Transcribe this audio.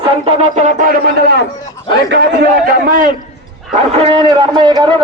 సంతనూతలపాడు మండలం రికార్డు కమ్మాయి పర్సనేని రామయ్య గారు.